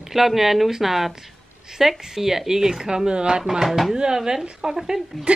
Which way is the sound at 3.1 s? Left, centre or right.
Right.